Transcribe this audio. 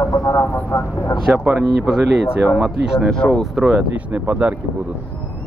Сейчас, парни, не пожалеете, я вам отличное шоу устрою, отличные подарки будут.